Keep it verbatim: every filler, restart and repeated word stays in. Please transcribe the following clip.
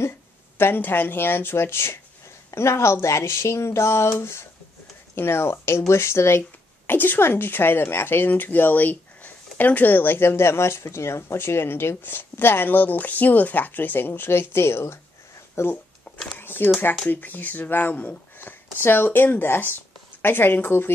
Ben ten hands, which I'm not all that ashamed of. You know, I wish that I... I just wanted to try them out. I didn't really... I don't really like them that much, but you know, what you're gonna do. Then little Hero Factory things right there. Little Hero Factory pieces of armor. So in this, I tried incorporating